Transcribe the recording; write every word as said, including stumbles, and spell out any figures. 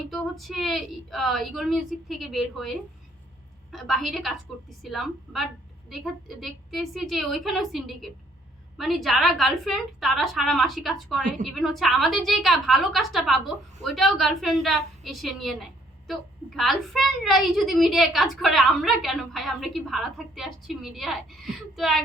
তো হচ্ছে eagle music থেকে বের হয়ে বাহিরে কাজ করতেছিলাম, বাট দেখা দেখতেছি যে ওইখানেও সিন্ডিকেট, মানে যারা গার্লফ্রেন্ড তারা সারা মাসই কাজ করে। ইভেন হচ্ছে আমাদের যে ভালো কাজটা পাবো ওইটাও গার্লফ্রেন্ডরা এসে নিয়ে নেয়। তো গার্লফ্রেন্ডরাই যদি মিডিয়ায় কাজ করে, আমরা কেন ভাই, আমরা কি ভাড়া থাকতে আসছি মিডিয়ায়? তো।